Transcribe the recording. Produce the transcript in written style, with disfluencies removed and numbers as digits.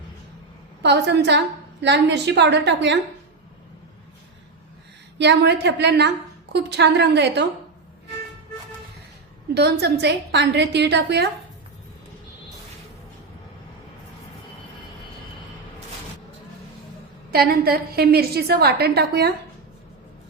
पाव चमचा लाल मिरची पावडर टाकूया. यामुळे थेपल्यांना खूप छान रंग येतो. 2 चमचे पांढरे तीळ टाकूया. त्यानंतर हे मिरचीचं वाटण टाकूया.